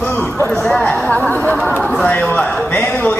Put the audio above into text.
Food, what is that? Tell you what, maybe we'll